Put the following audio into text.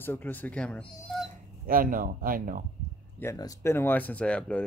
So close to the camera. I know, I know. Yeah, no, it's been a while since I uploaded.